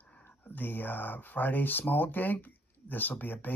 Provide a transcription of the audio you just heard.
The Friday small gig. This will be a big.